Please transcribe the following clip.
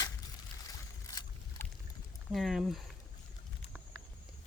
งาม